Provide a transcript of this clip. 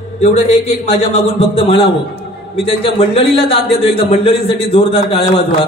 तेवढं एक एक माझ्या मागून फक्त म्हणावं. मी त्यांच्या मंडळीला दाद देतो, एकदा मंडळींसाठी जोरदार टाळ्या वाजवा.